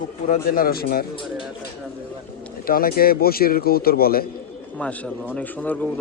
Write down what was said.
খুব পুরান জেনারেশনের। এটা অনেকে বশিরের কবুতর বলে। মাশাআল্লাহ, অনেক সুন্দর কবুতর।